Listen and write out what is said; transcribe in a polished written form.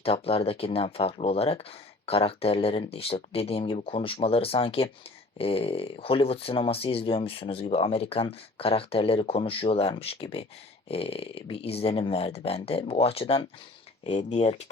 Kitaplardakinden farklı olarak karakterlerin işte dediğim gibi konuşmaları sanki Hollywood sineması izliyormuşsunuz gibi, Amerikan karakterleri konuşuyorlarmış gibi bir izlenim verdi bende. Bu açıdan diğer